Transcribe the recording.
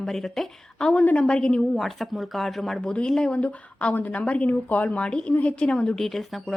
Number ಇರುತ್ತೆ. ಆ ಒಂದು ನಂಬರ್ಗೆ ನೀವು ವಾಟ್ಸಪ್ ಮೂಲಕ ಆರ್ಡರ್ ಮಾಡ್ಬೋದು. ಇಲ್ಲ ಆ ಒಂದು ನಂಬರ್ಗೆ ನೀವು ಕಾಲ್ ಮಾಡಿ ಇನ್ನು ಹೆಚ್ಚಿನ ಒಂದು ಡೀಟೇಲ್ಸ್ನ ಕೂಡ.